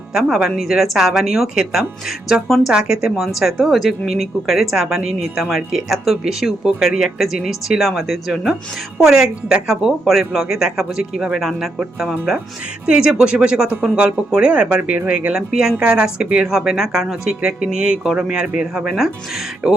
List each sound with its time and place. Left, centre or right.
0.1 s a woman's voice: centre
7.8 s speech: centre
9.0 s a woman's voice: centre
12.8 s a woman's voice: centre
15.3 s a woman's voice: centre
18.9 s speech: centre
19.6 s speech: centre